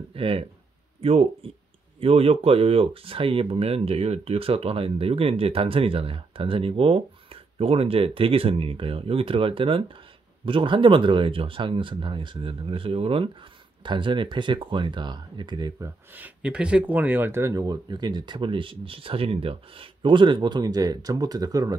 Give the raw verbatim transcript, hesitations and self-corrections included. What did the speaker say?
예, 요, 요 역과 요 역 사이에 보면 이제 요 또 역사가 또 하나 있는데 여기는 이제 단선이잖아요. 단선이고 요거는 이제 대기선이니까요. 여기 들어갈 때는 무조건 한 대만 들어가야죠. 상행선, 하행선. 그래서 요거는 단선의 폐쇄 구간이다. 이렇게 되어 있고요. 이 폐쇄 구간을 이용할 때는 요거, 요게 이제 태블릿 사진인데요. 요것을 보통 이제 전봇대에 걸어.